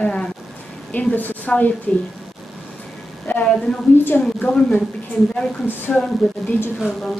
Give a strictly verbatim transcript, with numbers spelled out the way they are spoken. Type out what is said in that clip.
uh, in the society. Uh, the Norwegian government became very concerned with the digital.